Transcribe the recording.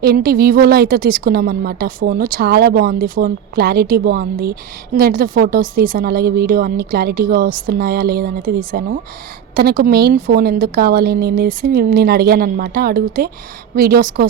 ఏంటి వివోలో అయితే తీసుకున్నాం అనమాట ఫోను. చాలా బాగుంది ఫోన్, క్లారిటీ బాగుంది. ఇంకంటే ఫొటోస్ తీసాను, అలాగే వీడియో అన్ని క్లారిటీగా వస్తున్నాయా లేదనైతే తీసాను. తనకు మెయిన్ ఫోన్ ఎందుకు కావాలి అనేసి నేను అడిగాను అనమాట. అడిగితే వీడియోస్ కోసం.